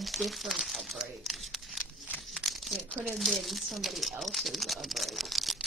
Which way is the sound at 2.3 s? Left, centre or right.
Centre.